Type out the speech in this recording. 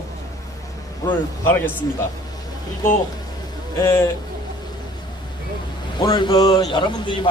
오늘 바라겠습니다. 그리고 오늘 그 여러분들이.